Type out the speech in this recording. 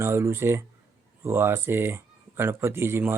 બનાવેલું છે. તો આ છે ગણપતિજી.